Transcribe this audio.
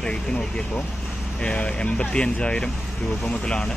Rate നോക്കിയപ്പോൾ 85,000 രൂപ മുതലാണ്.